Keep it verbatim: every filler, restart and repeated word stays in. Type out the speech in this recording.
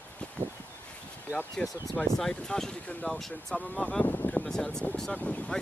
Ihr habt hier so zwei Seitentaschen, die könnt ihr auch schön zusammen machen. Könnt das ja als Rucksack.